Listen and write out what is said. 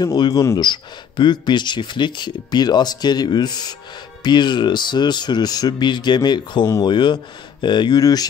Uygundur. Büyük bir çiftlik, bir askeri üs, bir sığır sürüsü, bir gemi konvoyu, yürüyüş.